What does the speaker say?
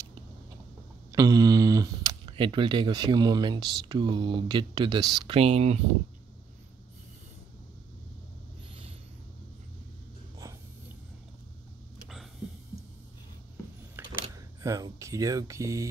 It will take a few moments to get to the screen. Okie dokie.